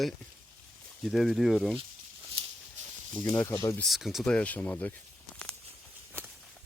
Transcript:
Gidebiliyorum. Bugüne kadar bir sıkıntı da yaşamadık.